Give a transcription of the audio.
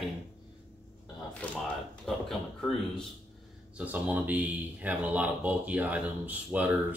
For my upcoming cruise, since I'm going to be having a lot of bulky items, sweaters.